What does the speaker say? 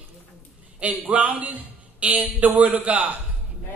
And grounded in the Word of God.